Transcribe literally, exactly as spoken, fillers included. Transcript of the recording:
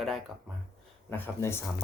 ก็ได้กลับมานะครับในสาม